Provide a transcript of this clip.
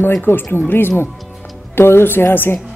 No hay costumbrismo, todo se hace.